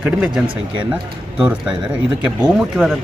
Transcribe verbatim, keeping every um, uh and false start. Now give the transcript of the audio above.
ಕಡಿಮೆ ಜನಸಂಖ್ಯೆಯನ್ನು ತೋರಿಸ್ತಾ ಇದ್ದಾರೆ. ಇದಕ್ಕೆ ಬಹುಮುಖ್ಯವಾದಂಥ.